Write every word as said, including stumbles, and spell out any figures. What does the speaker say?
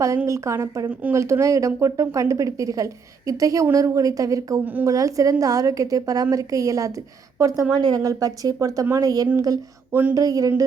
பலன்கள் காணப்படும். உங்கள் துணையிடம் குற்றம் கண்டுபிடிப்பீர்கள். இத்தகைய உணர்வுகளை தவிர்க்கவும். உங்களால் சிறந்த ஆரோக்கியத்தை பராமரிக்க இயலாது. பொருத்தமான நிறங்கள் பச்சை. பொருத்தமான எண்கள் ஒன்று, இரண்டு.